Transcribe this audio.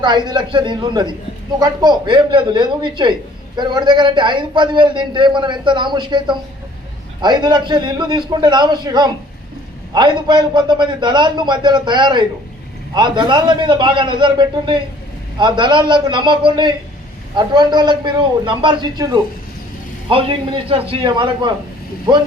5 లక్షలు ఇల్లు ఉన్నది, నువ్వు కట్టుకో, ఏం లేదు, లేదు ఇచ్చేయి. కానీ వాడి దగ్గర అంటే 5-10 వేలు తింటే మనం ఎంత నాముష్కైతాం? 5 లక్షలు ఇల్లు తీసుకుంటే నాముష్కం. 5 రూపాయలు కొంతమంది దళాళ్ళు మధ్యలో తయారయ్యారు. ఆ దళాళ్ళ మీద బాగా నజర్ పెట్టుండి, ఆ దళాళ్లకు నమ్మకండి. అటువంటి వాళ్ళకి మీరు నంబర్స్ ఇచ్చిండ్రు, housing minister, CM వాళ్ళకు ఫోన్.